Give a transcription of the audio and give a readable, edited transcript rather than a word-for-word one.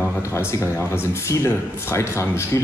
30er Jahre sind viele freitragende Stühle.